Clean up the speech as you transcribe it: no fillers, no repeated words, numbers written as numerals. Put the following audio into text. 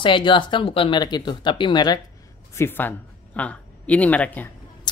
Saya jelaskan bukan merek itu, tapi merek Vivan. Nah, ini mereknya.